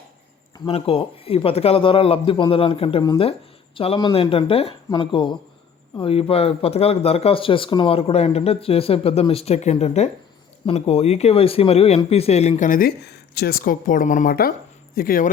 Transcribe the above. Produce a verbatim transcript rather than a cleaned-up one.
మనకు ఈ పథకాల ద్వారా లబ్ధి పొందడానికంటే ముందే చాలామంది ఏంటంటే మనకు ఈ ప- పథకాలకు దరఖాస్తు చేసుకున్న వారు కూడా ఏంటంటే చేసే పెద్ద మిస్టేక్ ఏంటంటే మనకు ఈకేవైసీ మరియు ఎన్పిసిఐ లింక్ అనేది చేసుకోకపోవడం అనమాట. ఇక ఎవరు.